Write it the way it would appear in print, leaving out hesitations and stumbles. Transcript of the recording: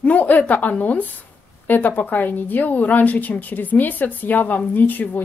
Ну, это анонс. Это пока я не делаю. Раньше, чем через месяц, я вам ничего